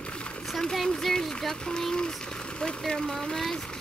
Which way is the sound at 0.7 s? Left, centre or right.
Centre.